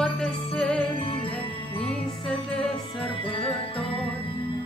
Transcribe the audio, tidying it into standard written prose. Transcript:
Toate serile ninse de sărbători.